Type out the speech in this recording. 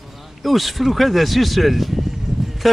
I usefru-k ad as-isel.